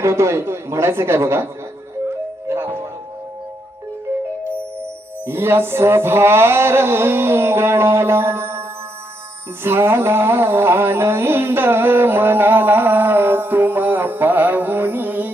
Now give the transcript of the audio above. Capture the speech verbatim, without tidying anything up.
होतोय. म्हणायचं काय बघा. या सभारंगणाला झाला आनंद मनाला, तुम्हा पाहुनी.